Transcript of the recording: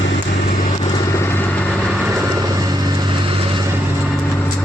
(no speech)